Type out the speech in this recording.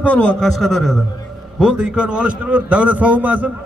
Polvon Qashqadaryodan. Bo'ldi, ikkovini olishtirib, davra sovimasin.